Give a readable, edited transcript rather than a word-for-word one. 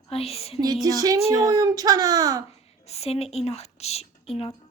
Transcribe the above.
Ay seni inatçı. Yetişemiyorum çana. Seni inatçı. İnat.